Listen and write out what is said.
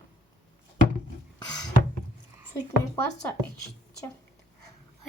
Su içmek varsa ekşiteceğim.